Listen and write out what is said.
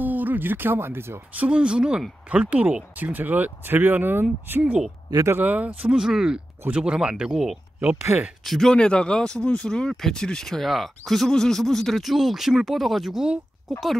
이렇게 하면 안 되죠. 수분수는 별도로 지금 제가 재배하는 신고에다가 수분수를 고접을 하면 안 되고 옆에 주변에다가 수분수를 배치를 시켜야 그 수분수는 수분수대로 쭉 힘을 뻗어가지고 꽃가루.